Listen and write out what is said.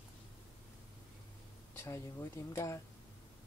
裁員會點㗎？